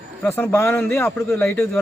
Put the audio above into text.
ప్రస్తుతం బాగానే ఉంది. అప్పుడు లైట్.